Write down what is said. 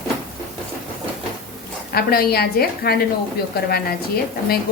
આપણે અહીંયા આજે ખાંડનો ઉપયોગ કરવાના છીએ. તમે